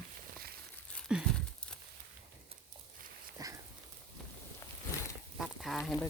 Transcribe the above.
จ้ะ ตัดขาให้เบิ่ง